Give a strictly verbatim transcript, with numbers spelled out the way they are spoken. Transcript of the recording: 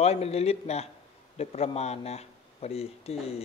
ร้อยมิลลิลิตรนะโดยประมาณนะพอดีที่